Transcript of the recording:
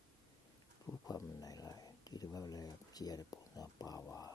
ဘူးခွက်မနိုင်လိုက်ဒီတစ်ပတ်လည်းကြည့်ရတဲ့ပုံစံပါပါ။